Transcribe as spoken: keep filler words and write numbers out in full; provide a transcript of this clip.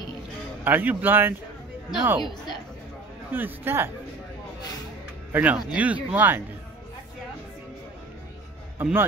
Are you blind? No. No, you was deaf. You was deaf. Or no, you was blind. I'm not.